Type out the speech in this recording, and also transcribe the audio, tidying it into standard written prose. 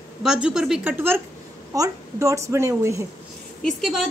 बाजू पर भी कटवर्क और डॉट्स बने हुए हैं। इसके बाद।